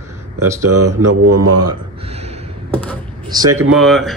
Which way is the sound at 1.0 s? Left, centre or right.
Right.